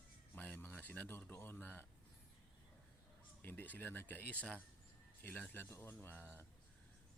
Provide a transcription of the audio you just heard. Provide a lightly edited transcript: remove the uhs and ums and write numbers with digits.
May mga senador doon na hindi sila nagkaisa. Ilan sila doon?